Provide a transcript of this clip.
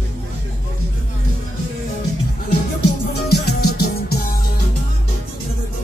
(no speech)